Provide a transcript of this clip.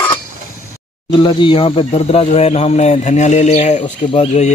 अल्हम्दुलिल्लाह जी यहाँ पे दरदरा जो है ना हमने धनिया ले लिया है। उसके बाद जो है।